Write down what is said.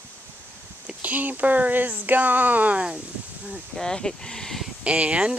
The camper is gone. Okay. And